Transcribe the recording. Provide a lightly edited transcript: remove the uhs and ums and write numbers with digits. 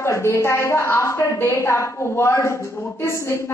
आपका डेट आएगा, after date आपको वर्ड नोटिस लिखना।